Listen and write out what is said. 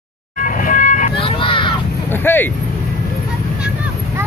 Hey.